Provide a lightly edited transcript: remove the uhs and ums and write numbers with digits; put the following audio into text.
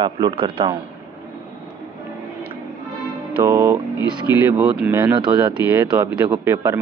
Upload करता हूँ। तो इसके लिए बहुत मेहनत हो जाती है। तो अभी देखो पेपर।